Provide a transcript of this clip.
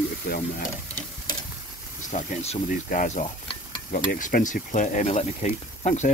Beautifully on there. Start getting some of these guys off. I've got the expensive plate Amy let me keep. Thanks, Amy.